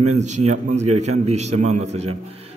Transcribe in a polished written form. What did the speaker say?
için yapmanız gereken bir işlemi anlatacağım.